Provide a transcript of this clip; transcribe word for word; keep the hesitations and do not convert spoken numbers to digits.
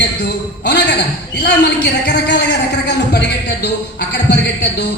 అవునా కదా? ఇలా మనకి రకరకాలుగా రకరకాల పరిగెట్టద్దు, అక్కడ పరిగెట్టద్దు.